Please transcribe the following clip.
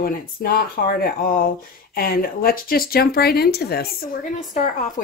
And it's not hard at all. And let's just jump right into this. So we're going to start off with